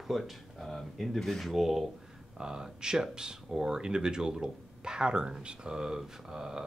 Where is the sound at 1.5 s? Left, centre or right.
Centre.